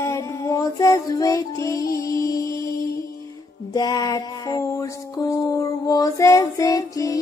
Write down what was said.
Was as weighty, that fourscore was as 80.